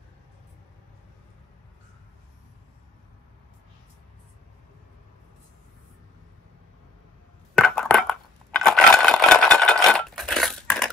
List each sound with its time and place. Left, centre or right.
7.5 s crushing: centre